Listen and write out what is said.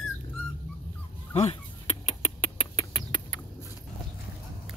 Hah?